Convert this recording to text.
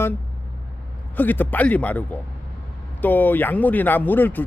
흙이 더 빨리 마르고 또 약물이나 물을 줄